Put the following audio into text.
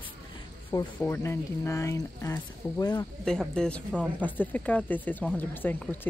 For $4.99 as well. They have this from Pacifica. This is 100% cruelty.